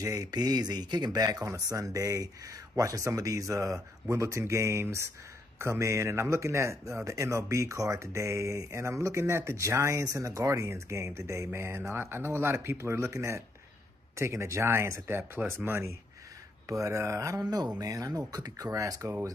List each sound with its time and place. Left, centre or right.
0.0 s speech: right
1.2 s speech: right